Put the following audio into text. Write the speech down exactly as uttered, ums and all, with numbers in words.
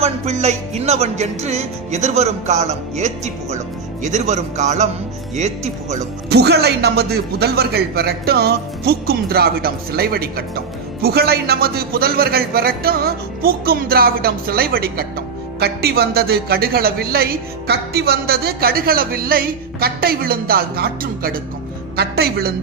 பிள்ளை இன்னவன் என்று எதிர்வரும் காலம் ஏத்தி புகழும், எதிர்வரும் காலம் ஏத்தி புகழும். புகழை நமது புதல்வர்கள் பெறட்டும், பூக்கும் திராவிடம் சிலைவடி கட்டும். புகழை நமது புதல்வர்கள் பெறட்டும், பூக்கும் திராவிடம் சிலைவடி கட்டும். கட்டி வந்தது கடுகளவில்லை, கட்டி வந்தது கடுகளவில்லை, கட்டை விழுந்தால் காற்றும் கடுக்கும், கட்டை விழுந்தால்.